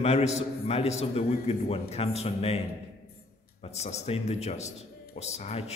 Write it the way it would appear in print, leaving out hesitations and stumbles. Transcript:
malice of the wicked one come to an end, but sustain the just, or such.